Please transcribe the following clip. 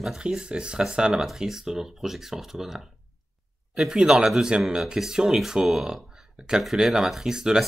Matrice, et ce sera ça la matrice de notre projection orthogonale. Et puis dans la deuxième question, il faut calculer la matrice de la